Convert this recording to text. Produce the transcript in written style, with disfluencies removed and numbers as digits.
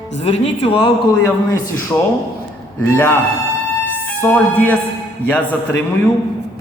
Зверніть увагу, коли я вниз ішов, ля, соль дієз, я затримую.